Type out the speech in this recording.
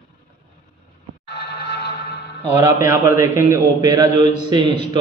और आप यहाँ पर देखेंगे ओपेरा जो इसे